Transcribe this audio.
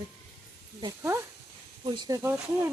দেখো পরিষ্কার করার সময়।